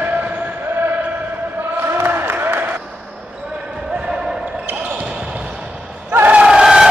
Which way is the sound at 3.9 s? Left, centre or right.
Centre.